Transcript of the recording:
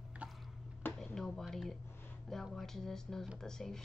But nobody that watches this knows what the safe